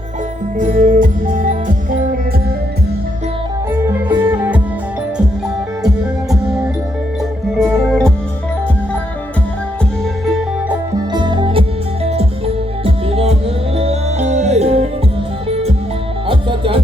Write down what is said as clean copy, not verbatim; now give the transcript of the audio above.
พี่น้องเอ้ย อัศจรรย์